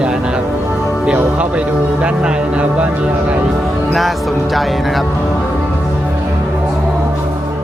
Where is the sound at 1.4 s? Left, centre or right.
Centre.